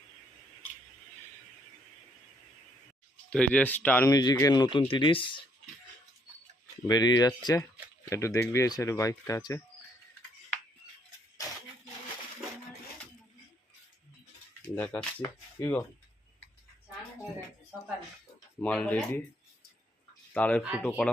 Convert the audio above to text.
তো এই যে স্টার মিউজিকের নতুন 30 বেরিয়ে যাচ্ছে, একটু দেখবি, এই সাইডে বাইকটা আছে, দেখাচ্ছি। কি গো, মাল রেডি, তারের ফুটো করা।